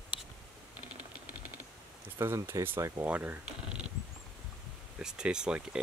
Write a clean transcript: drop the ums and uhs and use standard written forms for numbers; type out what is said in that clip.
This doesn't taste like water. This tastes like